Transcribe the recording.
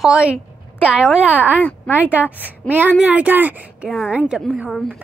Hoi.